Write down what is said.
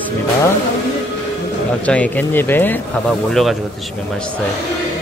막장에 깻잎에 밥하고 올려가지고 드시면 맛있어요.